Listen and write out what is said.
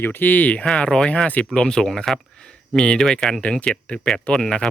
อยู่ที่ 550 รวมส่งนะครับ มีด้วยกันถึง7-8 ต้นนะครับ